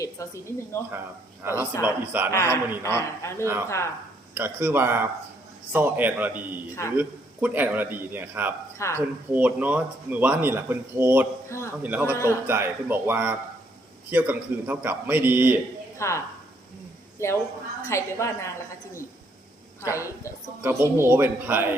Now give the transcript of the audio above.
สาวสีนิดนึงเนาะ ครับเราสิบอกอีสานเนาะมื้อนี้เนาะ เริ่มค่ะ ก็คือว่าซ้อแอนอรดี ค่ะ หรือคุณแอนอรดีเนี่ยครับ ค่ะ เพิ่นโพสต์เนาะมื้อวานนี่แหละเพิ่นโพสต์ ค่ะ เขาเห็นแล้วเขาก็ตกใจเพิ่นบอกว่าเที่ยวกลางคืนเท่ากับไม่ดี ค่ะ แล้วใครไปว่านางล่ะคะที่นี่ใคร ก็บ่ฮู้ว่าเป็นไผ